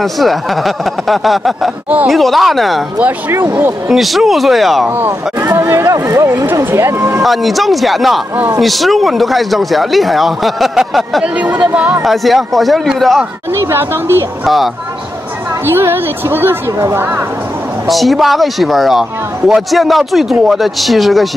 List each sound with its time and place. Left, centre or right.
0.0 s speech: centre
3.0 s a woman's voice: right
3.9 s speech: centre
4.8 s a woman's voice: right
7.0 s speech: right
7.2 s speech: centre
11.3 s a woman's voice: centre
12.0 s speech: centre
13.7 s speech: right
14.4 s speech: centre
15.6 s a woman's voice: right
17.8 s speech: centre